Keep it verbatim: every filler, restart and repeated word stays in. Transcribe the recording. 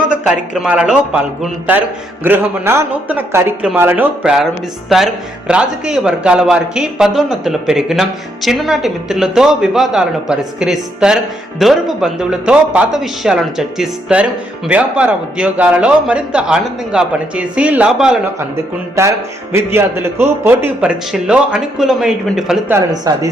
కార్యక్రమాలలో పాల్గొంటారు. గృహమున నూతన కార్యక్రమాలను ప్రారంభిస్తారు. రాజకీయ వర్గాల వారికి పదోన్నతులు పెరుగున. చిన్ననాటి మిత్రులతో వివాదాలను పరిష్కరిస్తారు. దూరపు బంధువులతో పాత విషయాలను చర్చిస్తారు. వ్యాపార ఉద్యోగాలలో మరింత ఆనందంగా పనిచేసి లాభాలను అందుకుంటారు. విద్యార్థులకు పోటీ పరీక్షల్లో అనుకూలమైనటువంటి ఫలితాలను సాధిస్తారు.